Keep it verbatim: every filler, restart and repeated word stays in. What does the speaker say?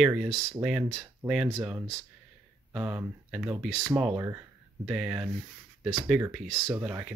Areas, land, land zones, um, and they'll be smaller than this bigger piece so that I can